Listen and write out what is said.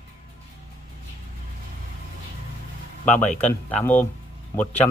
37 cân 8 ôm, 100.